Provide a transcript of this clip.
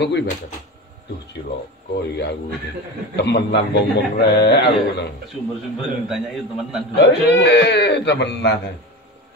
Kuwi Mas. Duh, cilaka iki aku ini. Temenan wong-wong rek aku ngono. Sumber-sumber yang tanya itu temenan. Eh, temenan.